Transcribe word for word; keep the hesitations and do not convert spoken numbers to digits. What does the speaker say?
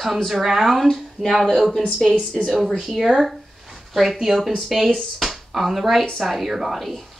Comes around. Now the open space is over here. Break the open space on the right side of your body.